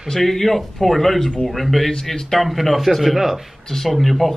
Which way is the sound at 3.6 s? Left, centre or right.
Centre.